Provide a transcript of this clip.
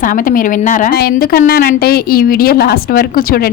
సామెత మీరు విన్నారా? ఎందుకన్నానంటే ఈ వీడియో లాస్ట్ వరకు చూడండి.